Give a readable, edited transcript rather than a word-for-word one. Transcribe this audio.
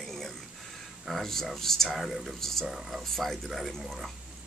And I was just tired of it. It was just a fight that I didn't want to.